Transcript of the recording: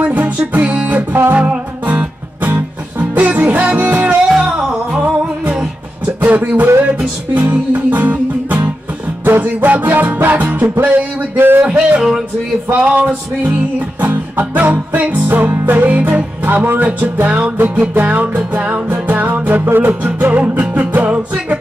And him should be apart. Is he hanging on to every word you speak? Does he rub your back and play with your hair until you fall asleep? I don't think so, baby. I won't let you down, dig you down, down, down, never let you down, dig you down. Sing it.